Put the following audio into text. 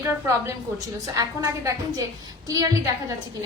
Network problem করছিল। So এখন আগে দেখেন যে ক্লিয়ারলি দেখা যাচ্ছে কিনা।